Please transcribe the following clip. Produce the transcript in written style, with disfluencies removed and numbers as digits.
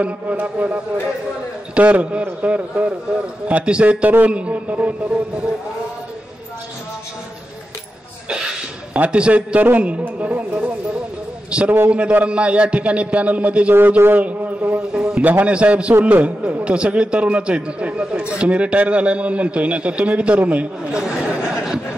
तर अतिशय तरुण सर्व उमेदवारांना या ठिकाणी पॅनलमध्ये जवळजवळ गव्हाणे साहेब सोडलं तर सगळी तरुणच आहेत. तुम्ही रिटायर झालाय म्हणून म्हणतोय ना, तर तुम्ही बी तरुण आहे.